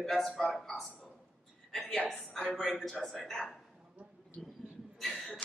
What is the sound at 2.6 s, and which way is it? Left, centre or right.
A woman's voice, centre.